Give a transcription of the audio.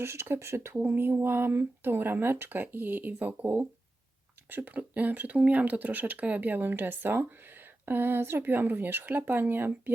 Troszeczkę przytłumiłam tą rameczkę i wokół. Przytłumiłam to troszeczkę białym gesso. Zrobiłam również chlapanie.